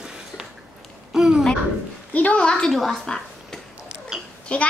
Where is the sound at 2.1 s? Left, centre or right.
Left.